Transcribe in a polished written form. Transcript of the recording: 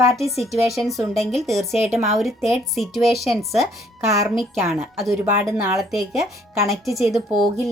Party situations ഉണ്ടെങ്കിൽ തീർച്ചയായിട്ടും ആ ഒരു തേർഡ് സിറ്റുവേഷൻസ് കാർമിക്കാണ്. അതൊരുപാട് നാളത്തേക്ക് കണക്ട് ചെയ്ത് പോകില്ല.